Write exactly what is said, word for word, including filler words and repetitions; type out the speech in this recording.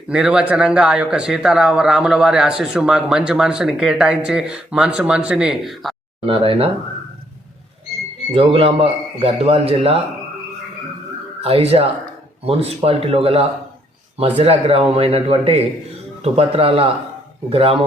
నిర్వచనంగా ఆ యొక్క సీతారామ రాముల వారి ఆశీస్సు మాకు మంచి మనసుని కేటాయించి మనసు మనిషిని నారాయణ. జోగులాంబ గద్వాల్ జిల్లా ఐజా మున్సిపాలిటీలో గల మజరా గ్రామమైనటువంటి తుపత్రాల గ్రామం.